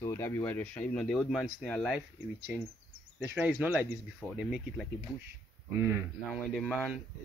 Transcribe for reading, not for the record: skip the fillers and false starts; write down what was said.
So that be why the shrine, even though the old man still alive, it will change. The shrine is not like this before. They make it like a bush. Now when the man